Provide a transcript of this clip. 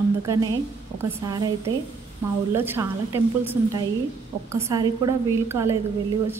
అందుకనే ఒకసారి అయితే మా ఊళ్ళో చాలా టెంపుల్స్ ఉంటాయి, ఒక్కసారి కూడా వీలు కాలేదు వెళ్ళి.